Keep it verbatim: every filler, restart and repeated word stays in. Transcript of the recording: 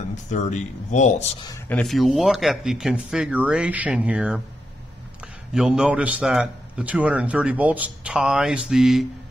thirty volts. And if you look at the configuration here, you'll notice that the two hundred thirty volts ties the